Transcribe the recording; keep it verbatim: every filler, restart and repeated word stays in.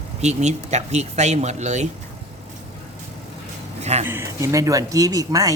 พริกนี้จากพริกใส่หมดเลย ค่ะนี่แม่ด่วนกี้พริกไม้